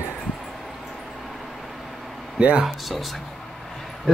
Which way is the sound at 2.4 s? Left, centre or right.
Right.